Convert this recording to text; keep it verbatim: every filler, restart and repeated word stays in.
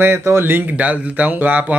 मैं तो लिंक डाल देता हूँ, तो आप।